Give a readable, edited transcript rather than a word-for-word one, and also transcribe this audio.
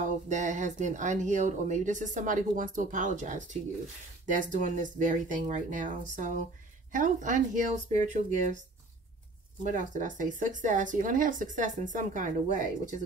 That has been unhealed, or maybe this is somebody who wants to apologize to you that's doing this very thing right now. So health, unhealed, spiritual gifts. What else did I say? Success. You're going to have success in some kind of way, which is a